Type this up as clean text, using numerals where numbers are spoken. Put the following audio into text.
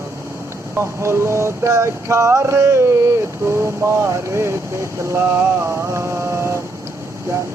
হলো দেখা রে তোমারে দেখলাম। কেন?